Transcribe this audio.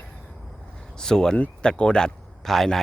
สวนตะโกดัดภายใน